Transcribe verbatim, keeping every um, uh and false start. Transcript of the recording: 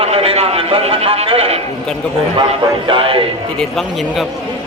ลุ้นกันครับผม ความสนใจ ที่เด็ดวังหินครับ